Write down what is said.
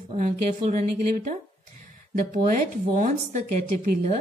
Careful रहने के लिए बेटा? The poet warns the caterpillar.